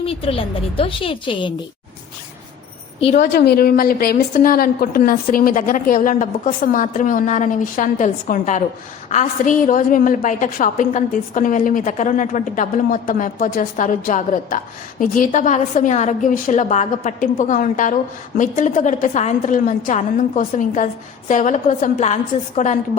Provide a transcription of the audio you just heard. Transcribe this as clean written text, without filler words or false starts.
మిత్రులందరితో share చేయండి. ఈరోజు మీరు మిమ్మల్ని ప్రేమిస్తున్నారనుకుంటున్న స్త్రీ మీ దగ్గర కేవలం డబ్బు కోసం మాత్రమే ఉన్నారనే విషయాన్ని తెలుసుకుంటారు. ఆ స్త్రీ ఈ రోజు మిమ్మల్ని బయటకు షాపింగ్ అని తీసుకుని వెళ్ళి మీ దగ్గర ఉన్నటువంటి డబ్బులు మొత్తం అయిపో చేస్తారు. జాగ్రత్త. మీ జీవిత భాగస్వామి ఆరోగ్య విషయంలో బాగా పట్టింపుగా ఉంటారు. మిత్రులతో గడిపే సాయంత్రాలు మంచి ఆనందం కోసం ఇంకా సెలవుల కోసం ప్లాన్ చేసుకోవడానికి.